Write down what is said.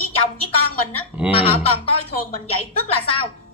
Với chồng với con mình á, mà họ còn coi thường mình vậy, tức là sao?